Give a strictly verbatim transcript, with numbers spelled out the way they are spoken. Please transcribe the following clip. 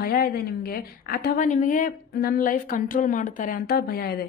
ಭಯ ಇದೆ ನಿಮಗೆ, ಅಥವಾ ನಿಮಗೆ ನನ್ನ ಲೈಫ್ ಕಂಟ್ರೋಲ್ ಮಾಡ್ತಾರೆ ಅಂತ ಭಯ ಇದೆ.